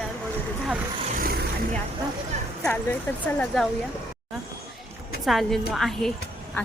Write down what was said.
वगैरे झालो आणि आता चालू आहे, तर चला जाऊया. चाललेलो आहे.